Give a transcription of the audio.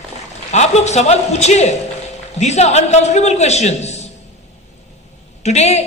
आप लोग सवाल पूछिए। These are uncomfortable questions. Today.